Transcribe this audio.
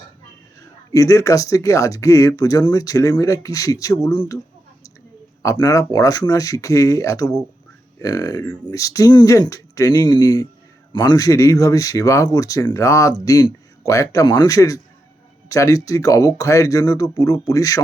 এদের কাছ থেকে আজকের প্রজন্মের ছেলেমেয়েরা কী শিখছে বলুন তো? আপনারা পড়াশোনা শিখে এত স্ট্রিনজেন্ট ট্রেনিং নিয়ে মানুষের এইভাবে সেবা করছেন রাত দিন, কয়েকটা মানুষের চারিত্রিক অবক্ষয়ের জন্য তো পুরো পুলিশ।